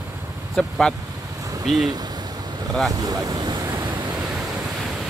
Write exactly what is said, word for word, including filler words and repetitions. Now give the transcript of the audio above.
Cepat birahi lagi.